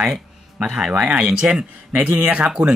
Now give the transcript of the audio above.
มาถ่ายไว้อย่างเช่น ในที่นี้นะครับครูหนึ่ง